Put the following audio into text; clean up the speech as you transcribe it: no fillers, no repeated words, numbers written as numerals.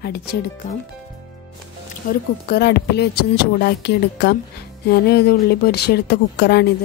അടിച്ചെടുക്കാം. ഒരു കുക്കർ അടുപ്പിൽ വെച്ചൊന്ന് ചൂടാക്കിയെടുക്കാം. ഞാനിത് ഉള്ളി പൊരിച്ചെടുത്ത കുക്കറാണിത്.